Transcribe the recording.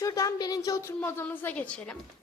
Şuradan birinci oturma odamıza geçelim.